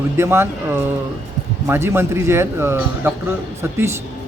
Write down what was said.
विद्यमान माजी मंत्री जे आहेत डॉक्टर सतीश.